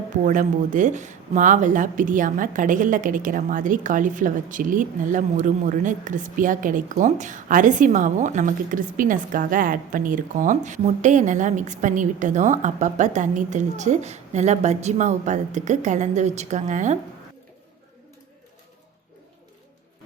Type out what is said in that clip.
போடும்போது மாவெல்லாம் பிரியாமல் கடைகளில் கிடைக்கிற மாதிரி காலிஃப்ளவர் சில்லி நல்லா மொறு மொறுன்னு கிறிஸ்பியாக கிடைக்கும். அரிசி மாவும் நமக்கு கிறிஸ்பினஸ்க்காக ஆட் பண்ணியிருக்கோம். முட்டையை நல்லா மிக்ஸ் பண்ணி விட்டதும் அப்பப்போ தண்ணி தெளித்து நல்லா பஜ்ஜி மாவு பதத்துக்கு கலந்து வச்சுக்கோங்க.